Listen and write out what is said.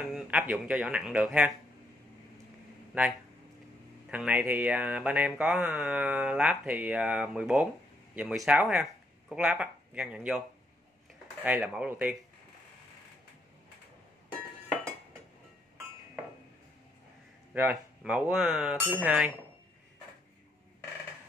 Áp dụng cho vỏ nặng được ha. Đây, thằng này thì bên em có láp thì 14 và 16 ha, cốt láp á, găng nhận vô. Đây là mẫu đầu tiên. Rồi mẫu thứ hai.